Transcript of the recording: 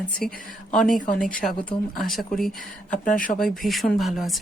অনেক অনেক স্বাগতম। আশা করি আপনারা সবাই ভীষণ ভালো আছেন।